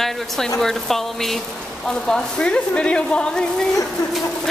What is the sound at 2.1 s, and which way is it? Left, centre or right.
Speech, centre.